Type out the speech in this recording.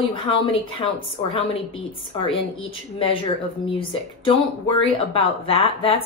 You how many counts or how many beats are in each measure of music. Don't worry about that. That's